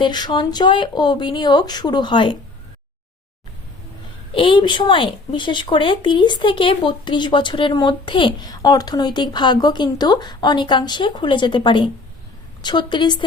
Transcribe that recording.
সঞ্চয় ও বিনিয়োগ শুরু হয়। এই সময়ে বিশেষ করে 30 থেকে 32 বছরের মধ্যে অর্থনৈতিক ভাগ্য কিন্তু অনেকাংশে খুলে যেতে পারে। 36।